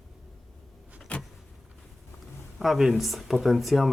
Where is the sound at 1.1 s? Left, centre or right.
Left.